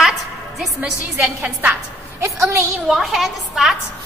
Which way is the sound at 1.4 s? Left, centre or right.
Right.